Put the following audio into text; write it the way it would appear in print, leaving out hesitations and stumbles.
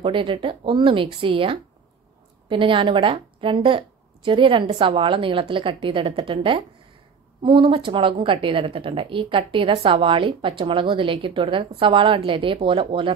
പൊടി ഇട്ടിട്ട് ഒന്ന് മിക്സ് ചെയ്യുക. പിന്നെ ഞാനിവിടെ ചെറിയ രണ്ട് സവാള നീളത്തിൽ കട്ട് ചെയ്തെടുത്തിട്ടുണ്ട്. 3 പച്ചമുളകും കട്ട് ചെയ്തെടുത്തിട്ടുണ്ട്. ഈ കട്ട് ചെയ്ത സവാളയും പച്ചമുളകും ഇതിലേക്ക് ഇട്ട് കൊടുക്കുക. സവാള കണ്ടില്ലേ, ഇതേപോലെ.